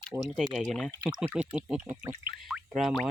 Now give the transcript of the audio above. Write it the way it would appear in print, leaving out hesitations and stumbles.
โอ้ น่าจะใหญ่อยู่นะ ปลาหมอ